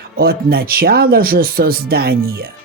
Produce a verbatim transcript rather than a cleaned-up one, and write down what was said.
От начала же создания.